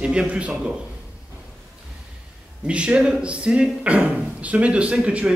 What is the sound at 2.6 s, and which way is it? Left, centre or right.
Speech, centre.